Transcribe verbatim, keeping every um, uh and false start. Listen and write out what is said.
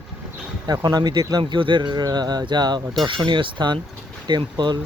এখন আমি দেখলাম কি ওদের আহ, যা দর্শনীয় স্থান, টেম্পল।